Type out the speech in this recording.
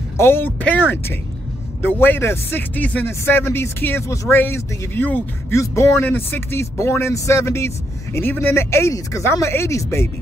Old parenting. The way the 60s and the 70s kids was raised, if you was born in the 60s, born in the 70s, and even in the 80s, because I'm an 80s baby.